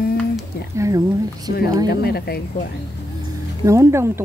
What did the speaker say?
Ya. Ano mo? Wala gamay ra kay kuan. Nangundang.